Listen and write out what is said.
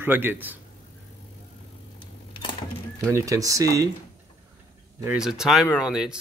Plug it. And you can see there is a timer on it.